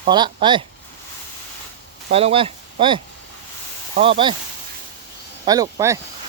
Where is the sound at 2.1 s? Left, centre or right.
Centre.